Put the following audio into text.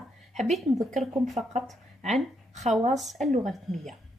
حبيت نذكركم فقط عن خواص اللوغاريتمية.